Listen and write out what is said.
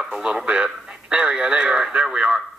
Up a little bit. There we go. There you are. There we are.